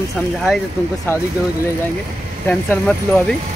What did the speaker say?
समझाए जो तुमको सऊदी जरूर ले जाएंगे, टेंशन मत लो अभी।